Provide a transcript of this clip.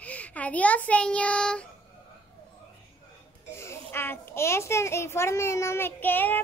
Adiós, señor. Este uniforme no me queda.